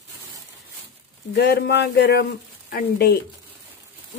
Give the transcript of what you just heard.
गर्मा गर्म अंडे।